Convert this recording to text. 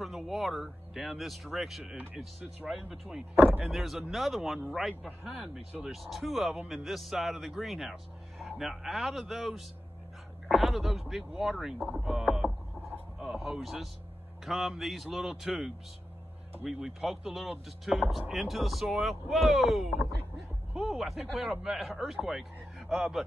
From the water down this direction, and it sits right in between. And there's another one right behind me. So there's two of them in this side of the greenhouse. Now, out of those big watering hoses come these little tubes. We poke the little tubes into the soil. Whoa! Whew, I think we had an earthquake. But